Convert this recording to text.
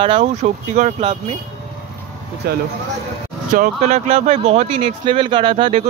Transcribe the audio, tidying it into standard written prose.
रहा हूँ शक्तिगढ़ क्लब में। तो चलो, चौकतला क्लब भाई बहुत ही नेक्स्ट लेवल करा था। देखो।